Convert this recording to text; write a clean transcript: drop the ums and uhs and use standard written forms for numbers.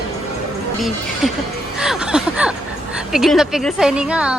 B. Pigil na pigil sa hininga.